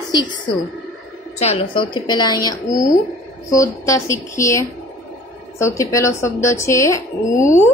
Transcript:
શીખશું. ચાલો, સૌથી પહેલા અહીંયા ઉ શોધતા શીખીએ. સૌથી પહેલો શબ્દ છે ઉ.